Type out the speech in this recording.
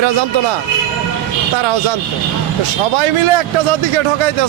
জানতো না, তারাও জানতো। তো সবাই মিলে একটা জাতিকে ঠকাইতে।